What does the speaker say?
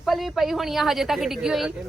چپل وی پئی ہونی آ ہجے تک ڈگی ہوئی۔